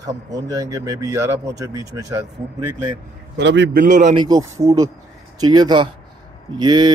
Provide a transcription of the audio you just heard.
हम पहुंच जाएंगे, मे बी 11 पहुंचे, बीच में शायद फूड ब्रेक लें। पर अभी बिल्लो रानी को फूड चाहिए था। ये।